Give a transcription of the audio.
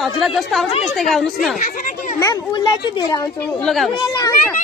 हजुरलाई जस्तो आउँछ त्यस्तै गाउनुहोस् न। म्याम, उसलाई चाहिँ धेरै आउँछ। ल गाउनुहोस्।